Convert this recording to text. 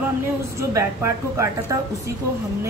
हमने उस जो बैक पार्ट को काटा था उसी को हमने।